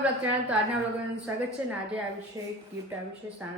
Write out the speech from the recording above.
Blog channel. તો આજના બ્લોગનું સ્વાગત છે ને આજે આવી છે ગિફ્ટ આવી છે.